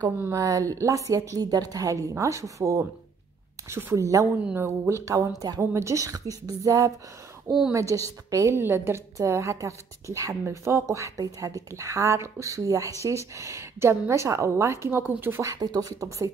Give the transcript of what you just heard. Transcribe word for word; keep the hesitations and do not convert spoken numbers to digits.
لكم l'assiette اللي درتها لينا. شوفوا شوفوا اللون والقوام تاعو، ما جاش خفيف بزاف وما جاش ثقيل. درت هكا فتت اللحم من الفوق وحطيت هذيك الحار وشوية حشيش، جا ما شاء الله. كيما راكم تشوفوا حطيته في طبسي.